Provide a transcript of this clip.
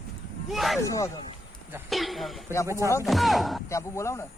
કશો વાંધો નહીં. ટેમ્પો બોલાવ ને, ટેમ્પો બોલાવ ને.